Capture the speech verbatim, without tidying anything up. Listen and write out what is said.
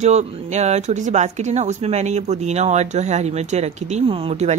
जो छोटी सी बास्केट है ना, उसमें मैंने ये पुदीना और जो है हरी मिर्चें रखी थी, मोटी वाली।